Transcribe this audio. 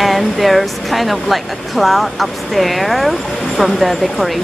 And there's kind of like a cloud upstairs from the decoration.